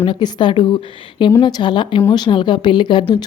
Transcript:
యమునకిస్తాడు. యమున చాలా ఎమోషనల్గా పెళ్లి కార్డును.